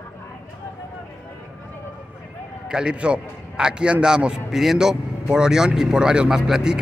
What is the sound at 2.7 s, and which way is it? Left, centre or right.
A man's voice, centre.